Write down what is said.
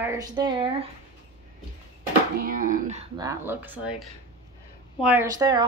Wires there, and that looks like wires there.